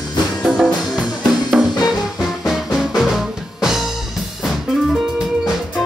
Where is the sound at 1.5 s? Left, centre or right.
Centre.